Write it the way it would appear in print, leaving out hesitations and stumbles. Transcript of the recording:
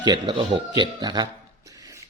7 แล้วก็ 67 นะครับ